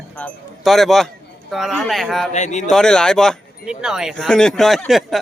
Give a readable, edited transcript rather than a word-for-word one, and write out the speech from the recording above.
ครับ ต่อได้บ่ ต่อร้องอะไรครับ ได้นิด ต่อได้หลายบ่ นิดหน่อยครับ นิดหน่อย